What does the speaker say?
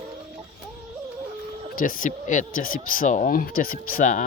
71 72 73